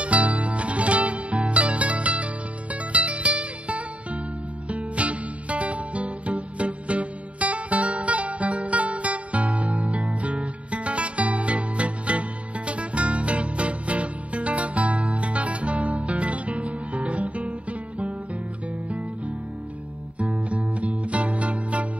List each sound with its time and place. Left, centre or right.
0.0 s music: right